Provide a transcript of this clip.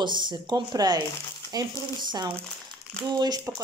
Comprei em promoção dois pacotes.